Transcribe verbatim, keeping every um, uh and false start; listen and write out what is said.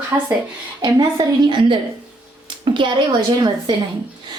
ખાશે એમના શરીરની અંદર ક્યારેય વજન વધશે નહીં.